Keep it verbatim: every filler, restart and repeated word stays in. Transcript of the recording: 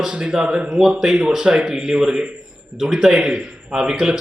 ವರ್ಷದಿಂದ ಅಂದರೆ ಮೂವತ್ತೈದು ವರ್ಷ ಆಯಿತು ಇಲ್ಲಿವರೆಗೆ ದುಡಿತಾ ಇದ್ದೀವಿ. ಆ ವಿಕಲ.